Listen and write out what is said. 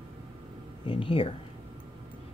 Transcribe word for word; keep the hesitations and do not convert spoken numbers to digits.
in here.